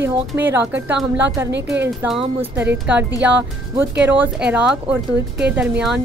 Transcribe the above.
दिहोक में रॉकेट का हमला करने के इल्ज़ाम मुस्तरद कर दिया। बुध के रोज़ इराक और तुर्क के दरमियान।